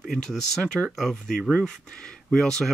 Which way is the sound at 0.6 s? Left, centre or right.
Centre.